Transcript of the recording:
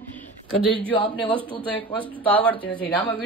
કદાચ જો આપને વસ્તુ તો એક વસ્તુ તો આવડતી નથી. આમાં.